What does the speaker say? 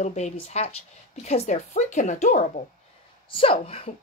Little babies hatch because they're freaking adorable. So,